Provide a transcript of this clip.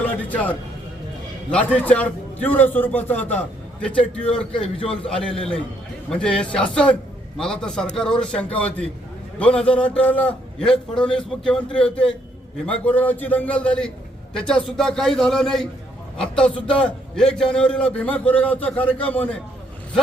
लाठीचार्ज तीव्र स्वरूपाचा होता, त्याचे टीव्हीवर काही व्हिज्युअल आलेले नाही. म्हणजे हे शासन, मला तर सरकारवर शंका होती. 2018ला हेच फडणवीस मुख्यमंत्री होते, भीमा कोरेगावची दंगल झाली, त्याच्यात सुद्धा काही झालं नाही. आता सुद्धा 1 जानेवारीला भीमा कोरेगावचा कार्यक्रम होणे.